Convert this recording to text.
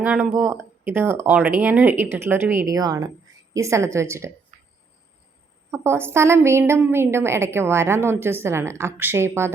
കാണുമ്പോൾ ഇത് ഓൾറെഡി ഞാൻ ഇട്ടിട്ടുള്ളൊരു വീഡിയോ ആണ് ഈ സ്ഥലത്ത് വെച്ചിട്ട്. അപ്പോൾ സ്ഥലം വീണ്ടും വീണ്ടും ഇടയ്ക്ക് വരാൻ തോന്നിച്ച സ്ഥലമാണ് അക്ഷയപാത.